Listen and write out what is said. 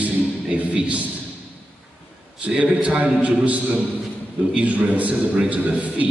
A feast. So every time Jerusalem or Israel celebrated a feast,